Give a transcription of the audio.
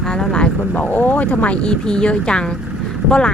แล้วหลายคนบอกโอ้ยทำไม EP เยอะจังบ่หลาย